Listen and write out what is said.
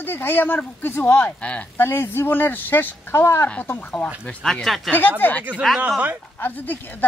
যদি খাই আমার কিছু হয়, তাহলে এই জীবনের শেষ খাওয়া আর প্রথম খাওয়া। আচ্ছা আচ্ছা, ঠিক আছে? কিছু না হয় আর যদি।